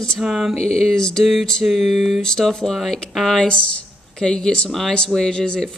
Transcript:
The time it is due to stuff like ice. Okay, you get some ice wedges, it